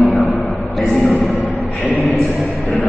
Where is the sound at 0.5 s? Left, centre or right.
Centre.